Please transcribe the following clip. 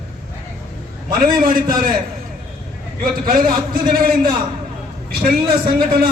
ಮನವಿ ಮಾಡಿದ್ದಾರೆ. ಇವತ್ತು ಕಳೆದ 10 ದಿನಗಳಿಂದ ಇಷ್ಟೆಲ್ಲ ಸಂಘಟನಾ.